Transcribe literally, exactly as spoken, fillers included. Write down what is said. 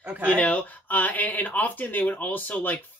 Okay. You know, uh, and, and often they would also like